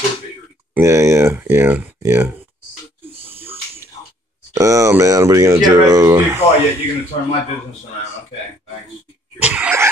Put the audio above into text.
Yeah. Oh, man, what are you going to do? Can't register your car yet. You're going to turn my business around. Okay, thanks.